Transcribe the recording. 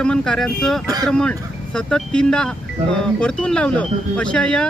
आक्रमणकाऱ्यांचं आक्रमण सतत तीनदा परतून लावलं, अशा या.